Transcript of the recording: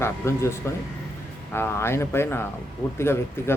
అర్థం చేసుకొని ఆయన పైన పూర్తిగా వ్యక్తిగత.